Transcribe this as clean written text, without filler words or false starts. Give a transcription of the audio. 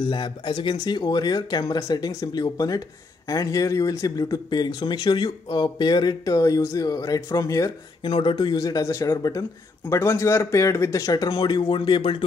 Lab. As you can see over here, camera settings, simply open it, and here you will see Bluetooth pairing. So make sure you pair it right from here in order to use it as a shutter button. But once you are paired with the shutter mode, you won't be able to